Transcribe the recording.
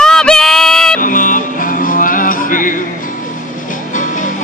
Beep!